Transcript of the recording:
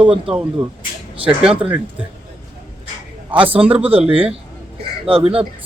ಅಂತ ಒಂದು ಷಡ್ಯಂತ್ರ ನಡೀತೆ. ಆ ಸಂದರ್ಭದಲ್ಲಿ ನಾವಿನ್ನ.